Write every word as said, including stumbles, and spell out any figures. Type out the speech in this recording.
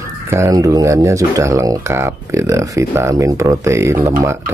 Kandungannya sudah lengkap gitu, vitamin, protein, lemak.